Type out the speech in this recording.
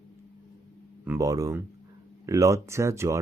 বরং লজ্জা।